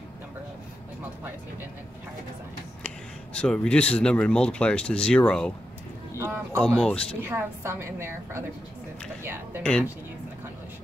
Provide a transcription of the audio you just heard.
number of multipliers needed in the entire design. So it reduces the number of multipliers to zero. Almost. We have some in there for other purposes, but yeah, they're not actually used in the convolution.